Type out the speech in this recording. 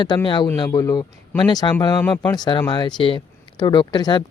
તમે આવું ન બોલો, મને સાંભળવામાં પણ શરમ આવે છે. તો ડૉક્ટર સાહેબ.